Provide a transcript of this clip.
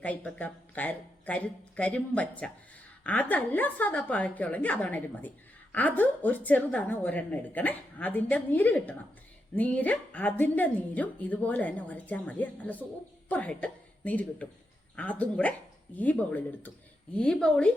കൈപ്പക്ക, കരിമ്പച്ച. അതല്ല സാധാ പാവയ്ക്കുള്ളെങ്കിൽ അതാണേലും മതി. അത് ഒരു ചെറുതാണ്, ഒരെണ്ണം എടുക്കണേ. അതിന്റെ നീര് കിട്ടണം. നീര്, അതിന്റെ നീരും ഇതുപോലെ തന്നെ ഉരച്ചാൽ മതി. നല്ല സൂപ്പറായിട്ട് നീര് കിട്ടും. അതും കൂടെ ഈ ബൗളിലെടുത്തു. ഈ ബൗളിൽ.